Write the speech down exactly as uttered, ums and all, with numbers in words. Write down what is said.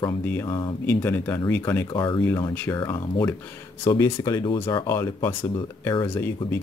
From the um, internet and reconnect or relaunch your um, modem. So basically those are all the possible errors that you could be